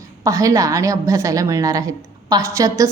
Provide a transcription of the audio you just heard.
पाहायला आणि अभ्यासायला मिळणार आहेत. पाश्चात्य.